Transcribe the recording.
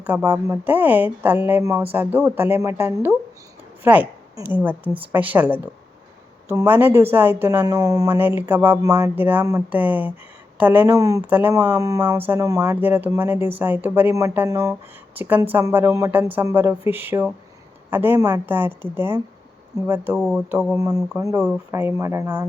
ಕಬಾಬ್ ಮತ್ತು ತಲೆ ಮಾಂಸದ್ದು, ತಲೆ ಮಟನ್ದು ಫ್ರೈ ಇವತ್ತಿನ ಸ್ಪೆಷಲ್ ಅದು. ತುಂಬಾ ದಿವಸ ಆಯಿತು ನಾನು ಮನೆಯಲ್ಲಿ ಕಬಾಬ್ ಮಾಡ್ದಿರ, ಮತ್ತು ತಲೆ ಮಾಂಸನೂ ಮಾಡ್ದಿರ ತುಂಬಾ ದಿವಸ ಆಯಿತು. ಬರೀ mutton, chicken sambar, mutton sambar, fish ಅದೇ ಮಾಡ್ತಾ ಇರ್ತಿದ್ದೆ. ಇವತ್ತು ತೊಗೊಂಬಂದ್ಕೊಂಡು ಫ್ರೈ ಮಾಡೋಣ.